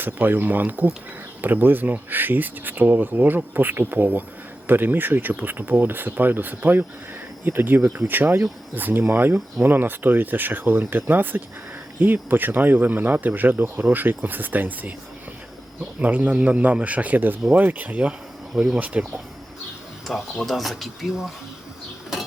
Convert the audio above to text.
Засипаю манку приблизно 6 столових ложок поступово, перемішуючи, поступово досипаю, досипаю. І тоді виключаю, знімаю, воно настоюється ще хвилин 15 і починаю виминати вже до хорошої консистенції. Ну, над нами шахеди збивають, а я варю мастирку. Так, вода закипіла.